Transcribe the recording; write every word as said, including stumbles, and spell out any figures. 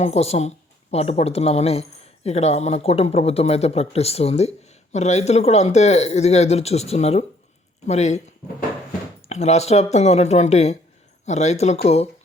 కోసం పాటుపడుతున్నామని ఇక్కడ మన కూటమి ప్రభుత్వం అయితే ప్రకటిస్తుంది. మరి రైతులు కూడా అంతే ఇదిగా ఎదురు చూస్తున్నారు. మరి రాష్ట్ర వ్యాప్తంగా ఉన్నటువంటి రైతులకు.